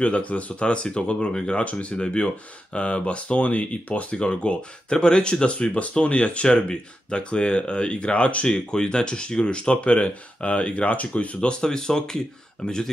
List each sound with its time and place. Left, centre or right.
0.0 s speech: left
1.6 s speech: left
8.5 s speech: left
11.6 s speech: centre